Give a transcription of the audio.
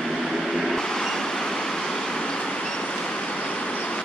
(no speech)